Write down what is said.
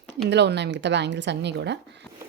ఇందులో ఉన్నాయి మిగతా బ్యాంగిల్స్ అన్నీ కూడా.